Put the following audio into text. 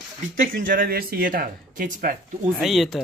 Bitta kunjara bersa yetadi. Kech paytda o'zi. Ha, yetadi.